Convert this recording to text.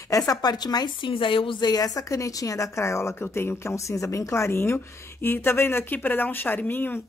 Essa parte mais cinza, eu usei essa canetinha da Crayola que eu tenho, que é um cinza bem clarinho. E tá vendo aqui, pra dar um charminho,